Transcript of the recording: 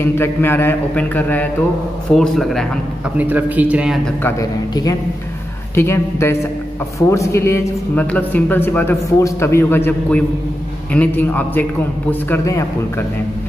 Interact में आ रहा है, ओपन कर रहा है तो फोर्स लग रहा है, हम अपनी तरफ खींच रहे हैं या धक्का दे रहे हैं, ठीक है, ठीक है। फोर्स के लिए मतलब सिंपल सी बात है, फोर्स तभी होगा जब कोई एनीथिंग ऑब्जेक्ट को हम पुश कर दें या पुल कर दें।